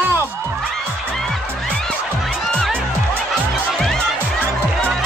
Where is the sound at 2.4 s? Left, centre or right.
Centre.